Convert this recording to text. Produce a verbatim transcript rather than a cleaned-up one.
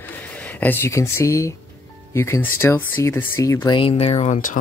As you can see, you can still see the seed laying there on top.